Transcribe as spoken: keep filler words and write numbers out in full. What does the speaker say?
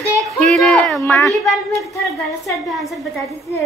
फिर माँ अगली बार मैं थोड़ा गलत साइड भी आंसर बता दी थी।